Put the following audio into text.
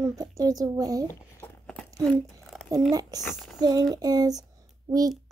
Put those away. And the next thing is we